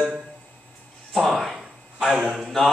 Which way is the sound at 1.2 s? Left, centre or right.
Centre.